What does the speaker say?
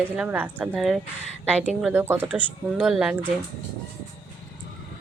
গেছিলাম। রাস্তার ধারে লাইটিংগুলো দেখো কতটা সুন্দর লাগছে।